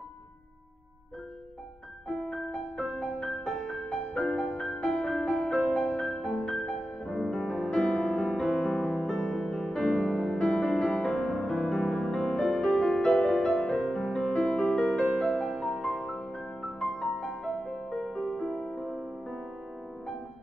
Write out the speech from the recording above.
(no speech)